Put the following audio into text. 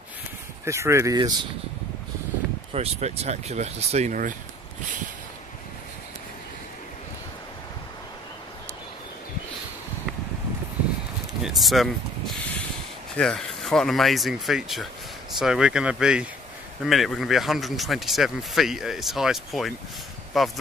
This really is very spectacular, the scenery. It's quite an amazing feature. So we're going to be, in a minute, we're going to be 127 feet at its highest point above the